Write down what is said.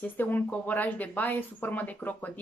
Este un covoraș de baie sub formă de crocodil.